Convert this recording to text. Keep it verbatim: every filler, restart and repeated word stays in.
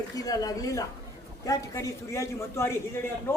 धरतीला लागलेला त्या ठिकाणी सूर्याजी म्हणतो, अरे हिजड्यांनो.